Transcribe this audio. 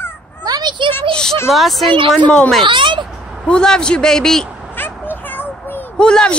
Mommy, can you please Lawson, one moment. Who loves you, baby? Happy Halloween. Who loves